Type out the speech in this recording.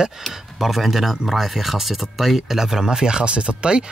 برضو عندنا مراية فيها خاصية الطي، الأفالون ما فيها خاصية الطي.